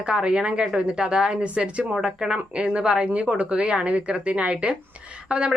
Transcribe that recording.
അറിയണം കേട്ടോ, എന്നിട്ട് അതനുസരിച്ച് മുടക്കണം എന്ന് പറഞ്ഞ് കൊടുക്കുകയാണ് വിക്രത്തിനായിട്ട്. അപ്പോൾ നമ്മുടെ